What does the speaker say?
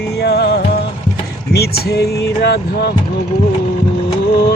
মিছেই রাধা হব।